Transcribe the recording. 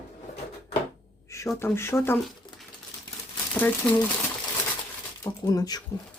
Що там в третьому пакуночку?